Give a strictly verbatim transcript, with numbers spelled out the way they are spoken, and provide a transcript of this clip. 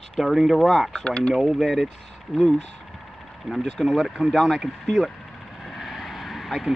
Starting to rock, so I know that it's loose, and I'm just gonna let it come down. I can feel it. I can